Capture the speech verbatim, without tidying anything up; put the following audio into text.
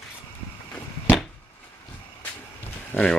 Anyway.